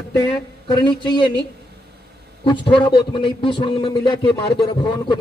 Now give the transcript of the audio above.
सकते हैं, करनी चाहिए नहीं। कुछ थोड़ा बहुत मैंने भी सुनने में मिला कि हमारे द्वारा फोन को।